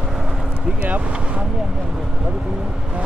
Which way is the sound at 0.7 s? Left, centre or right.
Centre.